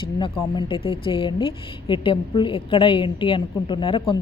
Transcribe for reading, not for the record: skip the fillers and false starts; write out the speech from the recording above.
చిన్న కామెంట్ అయితే చేయండి. ఈ టెంపుల్ ఎక్కడ ఏంటి అనుకుంటున్నారా?